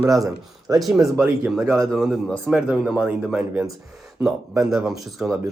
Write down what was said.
Razem. Lecimy z Balikiem na galę do Londynu, na SmackDown i na Money in the Bank, więc no, będę wam wszystko na bieżąco.